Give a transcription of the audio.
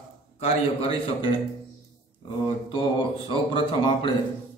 કાર્ય કરી શકે. તો સૌપ્રથમ આપણે